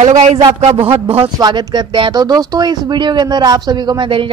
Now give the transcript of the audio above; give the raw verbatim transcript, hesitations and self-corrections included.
Hello guys, आपका बहुत बहुत स्वागत करते हैं। तो दोस्तों इस वीडियो के अंदर आप सभी को मैं देने।